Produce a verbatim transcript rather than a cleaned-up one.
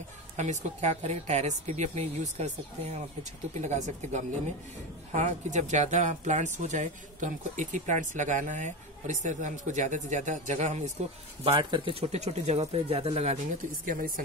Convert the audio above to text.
हम इसको क्या करें, टेरेस पे भी अपने यूज़ कर सकते हैं, हम अपने छतों पे लगा सकते हैं गमले में। हाँ, कि जब ज़्यादा प्लांट्स हो जाए तो हमको एक ही प्लांट्स लगाना है और इस तरह से हम इसको ज़्यादा से ज़्यादा जगह हम इसको बांट करके छोटे छोटे जगह पे ज़्यादा लगा देंगे तो इसकी हमारी।